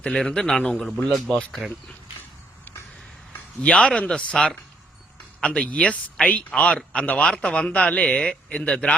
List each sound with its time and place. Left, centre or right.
0.1 s speech: centre
3.6 s speech: centre